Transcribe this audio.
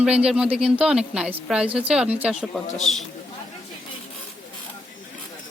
রেঞ্জের মধ্যে কিন্তু অনেক নাইস। প্রাইস হচ্ছে অনলি 450।